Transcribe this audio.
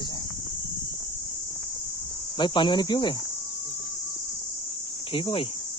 भाई पानी वानी पियोगे? ठीक हो भाई।